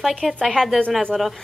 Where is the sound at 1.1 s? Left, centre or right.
Centre.